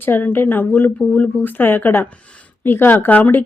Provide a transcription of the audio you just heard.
వచ్చారంటే నవ్వులు పువ్వులు పూస్తాయి అక్కడ. ఇక కామెడీ.